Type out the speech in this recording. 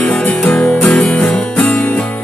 (no speech)